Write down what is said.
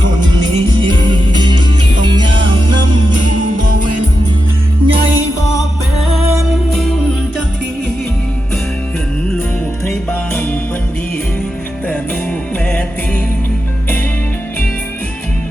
คนนี้ ต้องยากนำอยู่บ่เว้น ใหญ่บ่เป็น จักที เห็นลูกไทบ้านเพิ่นดี แต่ลูกแม่ตี